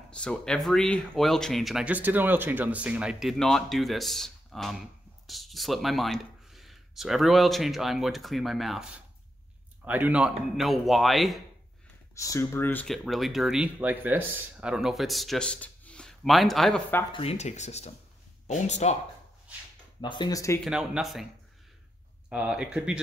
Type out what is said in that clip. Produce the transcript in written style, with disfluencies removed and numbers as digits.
So every oil change, and I just did an oil change on this thing and I did not do this, just slipped my mind. So every oil change, I'm going to clean my MAF. I do not know why Subarus get really dirty like this. I don't know if it's just mine. I have a factory intake system, bone stock. Nothing is taken out, nothing. It could be just